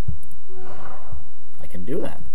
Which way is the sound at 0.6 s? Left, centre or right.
Centre.